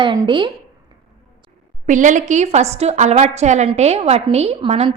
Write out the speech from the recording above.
అండి. పిల్లలకి ఫస్ట్ అలవాటు చేయాలంటే వాటిని మనం.